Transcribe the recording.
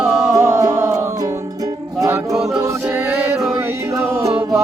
ভাগ্য দোষে রইল।